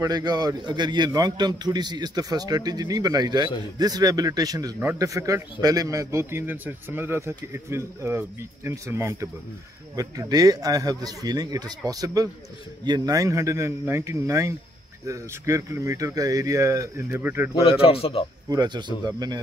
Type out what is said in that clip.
पड़ेगा और अगर ये लॉन्ग टर्म थोड़ी सी इस दफा स्ट्रेटेजी नहीं बनाई जाए, this rehabilitation is not difficult. पहले मैं 2-3 दिन से समझ रहा था कि it will be insurmountable, but today I have this feeling it is possible. ये 999 स्क्वायर किलोमीटर का एरिया है इनहिबिटेड पूरा चरसदा। पूरा चरसदा मैंने।